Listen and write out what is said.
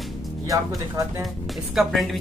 ये आपको दिखाते हैं, इसका प्रिंट भी।